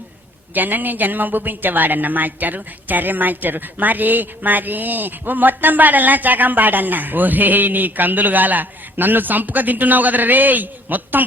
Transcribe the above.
జనని జన్మభూమించవాడన్న master. సరే master, మరి మరి ఓ మొత్తం పాడన్నా సగం పాడన్నా? ఒరే నీ కందులు గాల, నన్ను చంపుక తింటున్నావు కదరా రేయ్. మొత్తం.